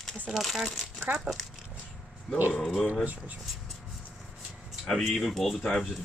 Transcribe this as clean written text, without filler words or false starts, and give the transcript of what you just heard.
I said I'll crack up. No, go ahead. Have you even pulled the time?